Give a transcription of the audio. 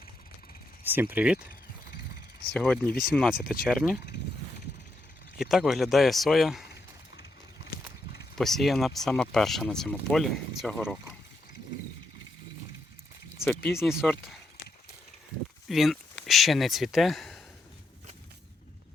Всім привіт! Сьогодні 18 червня. І так виглядає соя, посіяна саме перша на цьому полі цього року. Це пізній сорт. Він ще не цвіте.